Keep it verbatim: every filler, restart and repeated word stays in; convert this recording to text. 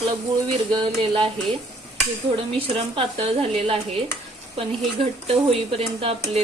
आपला गूळ विरघळलेला आहे. हे थोडं मिश्रण पातळ झालेलं आहे, पण हे घट्ट होईपर्यंत आपले.